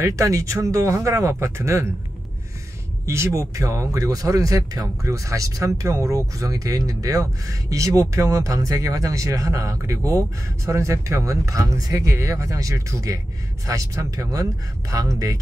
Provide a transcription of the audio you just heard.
일단 이촌동 한가람 아파트는 25평 그리고 33평 그리고 43평으로 구성이 되어 있는데요. 25평은 방 3개 화장실 하나, 그리고 33평은 방 3개에 화장실 2개, 43평은 방 4개.